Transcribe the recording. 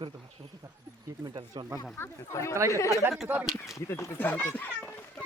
एक मिनिट, बंद झाला. चला इकडे. इथं, तिथं, इथं.